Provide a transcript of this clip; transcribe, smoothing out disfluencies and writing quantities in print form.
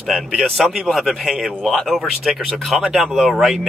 Spend, because some people have been paying a lot over sticker, so comment down below right